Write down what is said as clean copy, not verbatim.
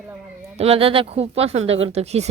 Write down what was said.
তোমার দাদা খুব পছন্দ করতো খিচুড়ি।